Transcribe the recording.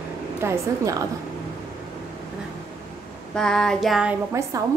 Trầy xước nhỏ thôi. Và dài 1m60.